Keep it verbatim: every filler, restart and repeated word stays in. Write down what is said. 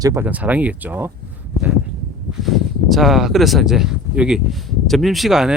지역발전 사랑이겠죠. 예. 자, 그래서 이제 여기 점심시간에.